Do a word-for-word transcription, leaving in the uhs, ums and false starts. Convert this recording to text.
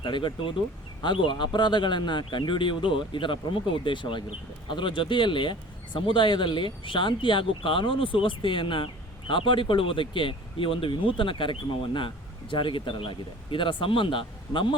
ತಡೆಗಟ್ಟುವುದು ಹಾಗೂ ಅಪರಾಧಗಳನ್ನು ಕಂಡುಹಿಡಿಯುವುದು ಇದರ ಪ್ರಮುಖ ಉದ್ದೇಶವಾಗಿರುತ್ತದೆ. ಅದರ ಜೊತೆಯಲ್ಲಿ ಸಮುದಾಯದಲ್ಲಿ ಶಾಂತಿ ಹಾಗೂ ಕಾನೂನು ಸುವ್ಯವಸ್ಥೆಯನ್ನು ಕಾಪಾಡಿಕೊಳ್ಳುವುದಕ್ಕೆ ಈ ಒಂದು ವಿನೂತನ ಕಾರ್ಯಕ್ರಮವನ್ನು ಜಾರಿಗೆ ತರಲಾಗಿದೆ. ಇದರ ಸಂಬಂಧ ನಮ್ಮ.